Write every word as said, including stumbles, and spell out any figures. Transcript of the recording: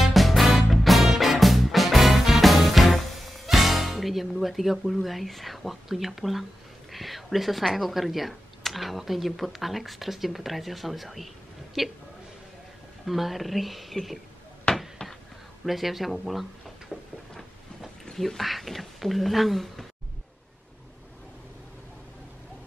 Udah jam dua tiga puluh guys, waktunya pulang. Udah selesai aku kerja. Uh, waktunya jemput Alex, terus jemput Razel sama Zoe. Yuk, mari. Udah siap-siap mau pulang. Yuk ah, kita pulang.